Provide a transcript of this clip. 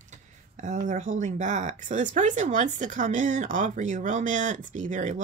Oh, they're holding back. So this person wants to come in, offer you romance, be very